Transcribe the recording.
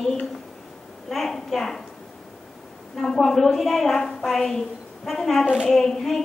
และจะ นำความรู้ที่ได้รับไป พัฒนาตนเองให้